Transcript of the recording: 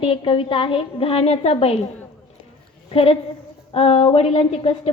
एक कविता आहे, घाण्याचा बैल. खरंच वडिलांचे कष्ट.